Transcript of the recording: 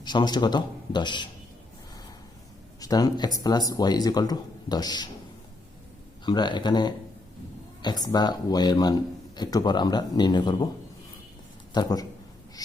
সমষ্টি কত? 10। সুতরাং x plus y is equal to 10। আমরা এখানে এক্স বা ওয়াই এর মান একটু পর আমরা নির্ণয় করব। তারপর।